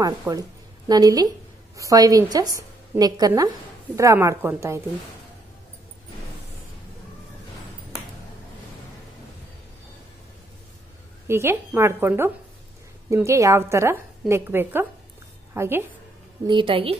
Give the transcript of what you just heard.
ಮಾಡ್ಕೊಳ್ಳಿ. ನಾನಿಲ್ಲಿ 5 inches ನೆಕ್ಕನ್ನು draw ಮಾಡ್ಕೊತಾ ಇದ್ದೀನಿ. ಹೀಗೆ ಮಾಡಿಕೊಂಡು ನಿಮಗೆ ಯಾವ ಥರ ನೆಕ್ ಬೇಕೋ ಹಾಗೆ ನೀಟಾಗಿ.